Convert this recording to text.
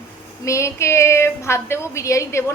মেয়েকে ভাত দেবো, বিরিয়ানি দেবো।